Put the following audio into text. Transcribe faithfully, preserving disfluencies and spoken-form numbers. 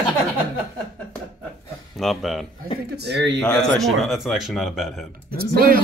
Not bad. I think it's There you go. No, that's actually not, that's actually not a bad hit. It's probably.